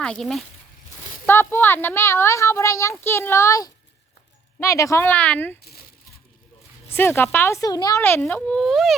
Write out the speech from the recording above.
กินไหม ต่อปวดนะแม่เอ้ยเฮาบ่ได้หยังกินเลย ได้แต่ของหลาน ซื้อกระเป๋าซื้อแนวเล่นอุ้ย